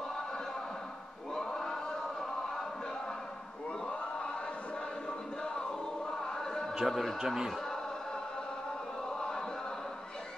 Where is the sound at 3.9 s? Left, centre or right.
Left.